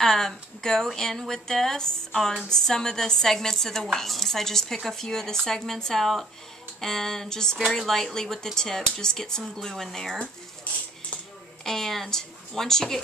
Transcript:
go in with this on some of the segments of the wings. I just pick a few of the segments out and just very lightly with the tip, just get some glue in there. And once you get